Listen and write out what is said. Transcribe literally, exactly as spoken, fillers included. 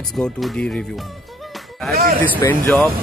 Let's go to the review. I did this paint job.